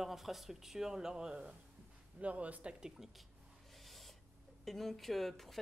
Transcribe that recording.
Infrastructure, leur stack technique. Et donc, pour